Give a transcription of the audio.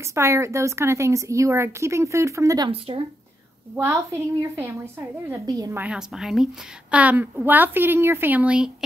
Expire, those kind of things. You are keeping food from the dumpster while feeding your family. Sorry, there's a bee in my house behind me. While feeding your family.